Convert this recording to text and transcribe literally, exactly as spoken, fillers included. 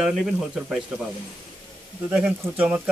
যারা নেবেন হোলসেল প্রাইসটা পাবেন। তো দেখেন খুব চমৎকার।